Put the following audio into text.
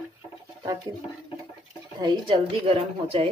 ताकि दही जल्दी गर्म हो जाए।